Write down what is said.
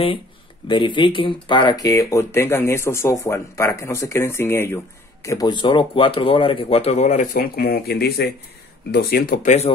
Verifiquen para que obtengan esos software, para que no se queden sin ellos. Que por solo $4, que $4 son como quien dice 200 pesos.